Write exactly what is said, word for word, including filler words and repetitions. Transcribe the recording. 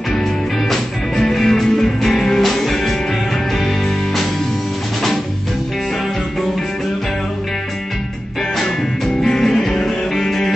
You feel when I saw the ghost about down Union Avenue.